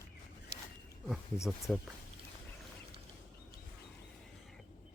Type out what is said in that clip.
Зацеп.